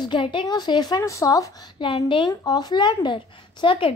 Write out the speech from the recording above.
Getting a safe and soft landing of lander. Second,